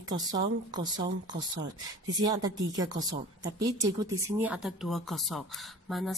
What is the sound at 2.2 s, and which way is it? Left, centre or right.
Speech, centre.